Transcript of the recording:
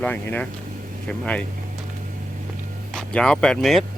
ร่างอย่างนี้นะ เข็มไอ ยาว 8 เมตร